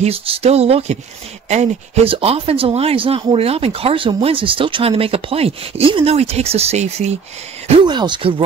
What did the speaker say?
He's still looking. And his offensive line is not holding up, and Carson Wentz is still trying to make a play. Even though he takes a safety, who else could